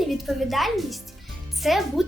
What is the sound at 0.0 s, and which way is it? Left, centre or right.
A woman's voice, centre.